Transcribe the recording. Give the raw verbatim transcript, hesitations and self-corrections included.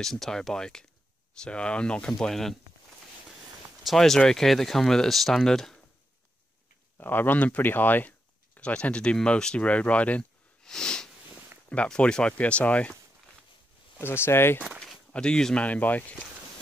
This entire bike, so I'm not complaining. Tires are okay that come with it as standard. I run them pretty high because I tend to do mostly road riding, about forty-five P S I. As I say, I do use a mountain bike.